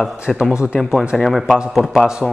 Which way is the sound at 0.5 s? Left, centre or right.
Right.